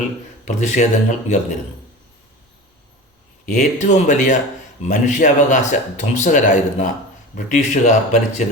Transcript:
പ്രതിഷേധങ്ങൾ ഉയർന്നിരുന്നു. ഏറ്റവും വലിയ മനുഷ്യാവകാശ ധ്വംസകരായിരുന്ന ബ്രിട്ടീഷുകാർ ഭരിച്ചിരുന്ന.